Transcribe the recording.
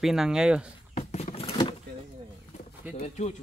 Opinan ellos?